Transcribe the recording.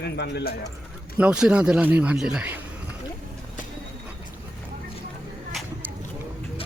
बांधलेला आहे. नौसेना दलाने बांधलेला आहे.